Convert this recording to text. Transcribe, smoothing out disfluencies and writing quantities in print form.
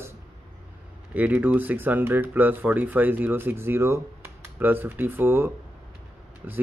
82,600 plus 45,060 plus 54.